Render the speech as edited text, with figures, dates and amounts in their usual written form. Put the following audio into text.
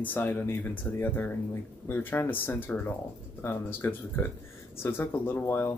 Side uneven to the other, and we were trying to center it all as good as we could. So it took a little while.